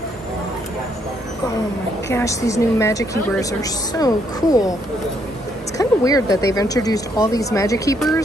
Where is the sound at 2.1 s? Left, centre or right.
Centre.